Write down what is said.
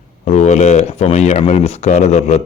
അതുപോലെ ഫമൻ യഅമൽ മിസ്കാല.